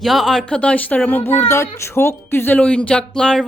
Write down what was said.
Ya arkadaşlar, ama burada çok güzel oyuncaklar.